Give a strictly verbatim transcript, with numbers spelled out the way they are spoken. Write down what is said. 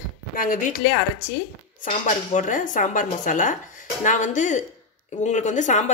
நாங்கள் வீட்டிலே அரைச்சி சாம்பாருக்கு போடுற சாம்பார் மசாலா. நான் வந்து உங்களுக்கு வந்து சாம்பார்.